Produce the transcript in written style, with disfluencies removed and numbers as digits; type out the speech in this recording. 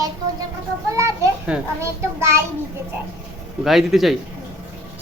এত জামা কাপড় লাগে। হ্যাঁ। আমি একটু গায়ে দিতে চাই। গায়ে দিতে চাই।